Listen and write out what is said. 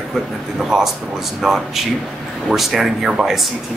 Equipment in the hospital is not cheap. We're standing here by a CT